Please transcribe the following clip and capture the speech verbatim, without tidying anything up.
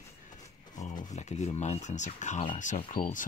of like a little mountains of color. So cool. So.